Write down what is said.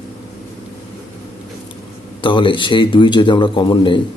তাহলে সেই 2 যদি আমরা কমন নেই।